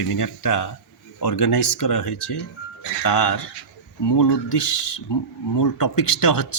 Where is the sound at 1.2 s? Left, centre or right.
Left.